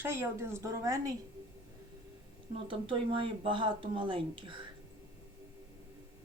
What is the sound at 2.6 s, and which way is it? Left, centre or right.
Speech, centre.